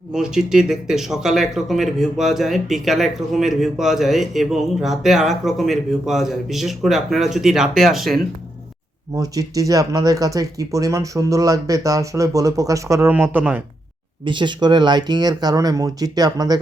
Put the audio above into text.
মসজিদটি দেখতে সকালে এক রকমের ভিউ পাওয়া যায়, বিকালে এক রকমের ভিউ পাওয়া যায় এবং রাতে আর এক রকমের ভিউ পাওয়া যায়। বিশেষ করে আপনারা যদি রাতে আসেন, মসজিদটি যে আপনাদের কাছে কি পরিমাণ সুন্দর লাগবে তা আসলে বলে প্রকাশ করার মতো নয়। বিশেষ করে লাইটিংয়ের কারণে মসজিদটি আপনাদের।